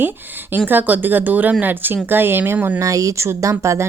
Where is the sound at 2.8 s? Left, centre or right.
Right.